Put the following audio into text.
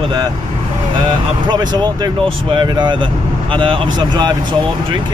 There. I promise I won't do no swearing either. And obviously I'm driving, so I won't be drinking.